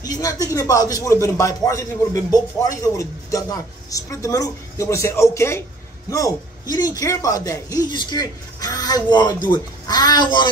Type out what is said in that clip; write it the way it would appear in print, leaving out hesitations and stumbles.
He's not thinking about this would have been bipartisan, this would have been both parties, they would have done, split the middle, they would have said, okay. No, he didn't care about that. He just cared, I want to do it. I want to.